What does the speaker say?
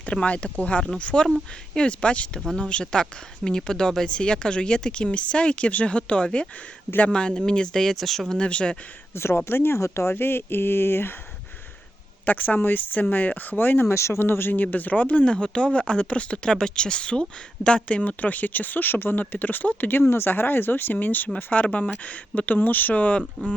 Тримає таку гарну форму. І ось бачите, воно вже так мені подобається. Я кажу, є такі місця, які вже готові для мене. Мені здається, що вони вже зроблені, готові. І так само і з цими хвойними, що воно вже ніби зроблене, готове, але просто треба часу, дати йому трохи часу, щоб воно підросло, тоді воно заграє зовсім іншими фарбами, бо тому що.